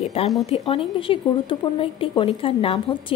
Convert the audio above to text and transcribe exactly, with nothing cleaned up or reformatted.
তার মধ্যে অনেক বেশি গুরুত্বপূর্ণ একটি কণিকার নাম হচ্ছে।